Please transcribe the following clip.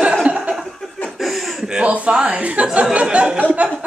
Yeah. Well, fine.